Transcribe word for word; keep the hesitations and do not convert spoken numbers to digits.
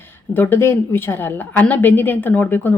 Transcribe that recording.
ದೊಡ್ಡದೇ ವಿಚಾರ ಅಲ್ಲ. ಅನ್ನ ಬೆಂದಿದೆ ಅಂತ ನೋಡಬೇಕು.